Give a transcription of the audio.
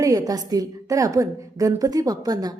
येत असतील तर आपण गणपती बाप्पांना.